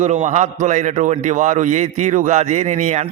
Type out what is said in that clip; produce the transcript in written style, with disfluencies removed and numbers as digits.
మహాత్ములైనటువంటి వారు ఏ తీరుగా దేనిని.